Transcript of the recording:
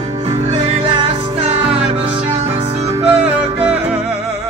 Late last night, but she's my super girl.